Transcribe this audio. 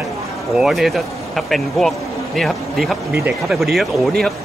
โอ้โหนี่ถ้าเป็นพวกนี่ครับดีครับมีเด็กเข้าไปพอดีครับโอ้โหนี่ครับ